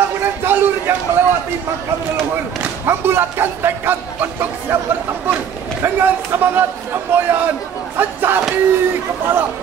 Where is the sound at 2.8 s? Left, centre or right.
Right.